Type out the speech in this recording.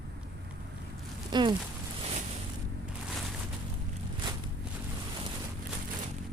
อืม